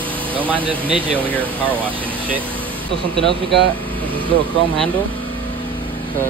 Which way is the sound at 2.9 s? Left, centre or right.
Centre.